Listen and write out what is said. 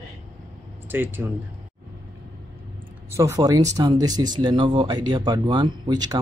Stay tuned. So for instance, this is Lenovo IdeaPad 1, which